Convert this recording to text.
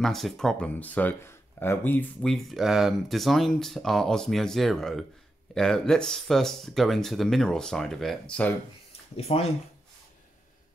Massive problem. So we've designed our Osmio Zero. Let's first go into the mineral side of it. So if I